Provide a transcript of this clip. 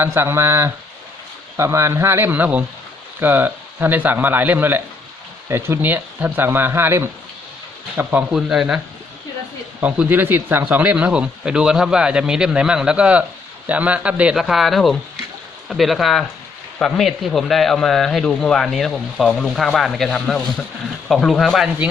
สั่งมา ประมาณ5เล่มนะผม ก็ท่านได้สั่งมาหลายเล่มแล้วแหละ แต่ชุดนี้ท่านสั่งมา5เล่ม กับของคุณอะไรนะ ธีรสิทธิ์ ของคุณธีรสิทธิ์สั่ง2เล่มนะครับผมไปดูกันครับว่าจะมีเล่มไหนมั่ง แล้วก็จะมาอัปเดตราคานะครับผม อัปเดตราคาฝักมีดที่ผมได้เอามาให้ดูเมื่อวานนี้นะผมของลุงข้างบ้านแกทำนะครับผม ของลุงข้างบ้านจริง